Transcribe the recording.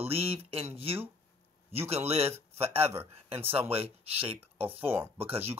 Believe in you, you can live forever in some way, shape, or form because you